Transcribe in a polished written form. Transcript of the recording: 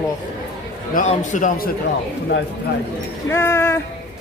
Naar Amsterdam Centraal vanuit de trein. Nee.